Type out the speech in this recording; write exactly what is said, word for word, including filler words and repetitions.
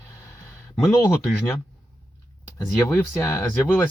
Минулого тижня з'явився, з'явилася.